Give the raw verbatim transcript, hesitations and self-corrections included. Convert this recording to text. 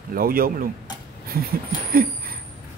Lỗ vốn luôn.